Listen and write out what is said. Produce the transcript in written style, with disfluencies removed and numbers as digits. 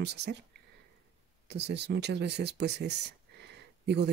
A hacer. Entonces muchas veces pues es, digo,